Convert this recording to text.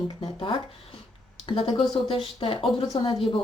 Tak? Dlatego są też te odwrócone dwie.